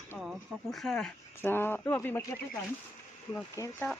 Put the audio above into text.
อ๋อ ขอบคุณค่ะ เจ้า หรือว่าปี้มาเก็บด้วยกั๋น บ่เก็บเจ้า